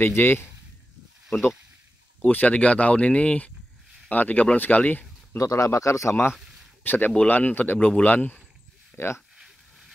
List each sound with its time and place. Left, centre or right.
0.0 s a man's voice: left
2.2 s speech: left
5.4 s speech: left
6.8 s speech: left
8.9 s speech: left
9.4 s a sound: centre